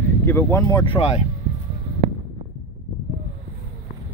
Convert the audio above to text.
Give it one more try.